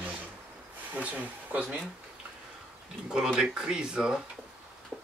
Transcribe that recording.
Mulțumim. Cosmin? Dincolo de criză,